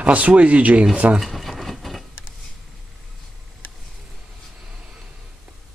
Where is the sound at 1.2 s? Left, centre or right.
Centre.